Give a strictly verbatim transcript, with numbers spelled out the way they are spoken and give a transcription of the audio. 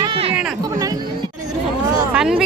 Anvi.